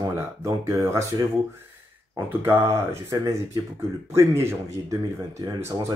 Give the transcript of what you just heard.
Là. Donc, rassurez-vous, en tout cas, je fais mes pieds pour que le 1er janvier 2021, le savon soit